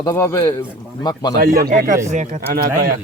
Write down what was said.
আলাদাভাবে মাখবা না।